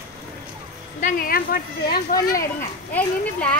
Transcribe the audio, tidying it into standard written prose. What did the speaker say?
இந்தாங்க, ஏன் போட்டு ஏன் ஃபோனில் எடுங்க. ஏய் நின்னுப்ல.